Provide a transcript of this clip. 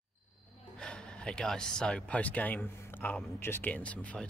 Hey guys, so post game, just getting some photos.